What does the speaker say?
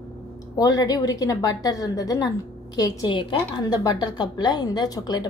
Already உருக்கின butter இருந்தது நான் cake செய்யக்க, அந்த பட்டர் கப்பில் இந்த சாக்லேட்டை.